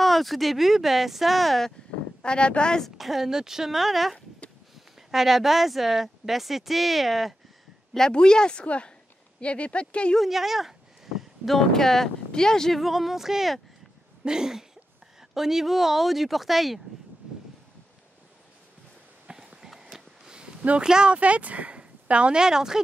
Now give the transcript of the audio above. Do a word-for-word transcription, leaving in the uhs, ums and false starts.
Au tout début, ben ça, euh, à la base, notre chemin là, à la base, euh, ben, c'était euh, la bouillasse quoi. Il n'y avait pas de cailloux ni rien. Donc, euh, puis là, je vais vous remontrer euh, au niveau en haut du portail. Donc là, en fait, ben, on est à l'entrée.